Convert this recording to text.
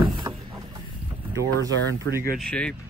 Doors are in pretty good shape.